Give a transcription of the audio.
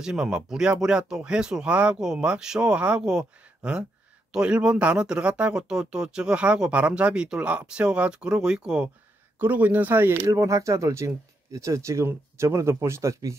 하지만 막 부랴부랴 또 회수하고 막 쇼하고, 어? 또 일본 단어 들어갔다고 또 저거 하고 바람잡이 또 앞세워가지고 그러고 있고, 그러고 있는 사이에 일본 학자들 지금 저번에도 보시다시피.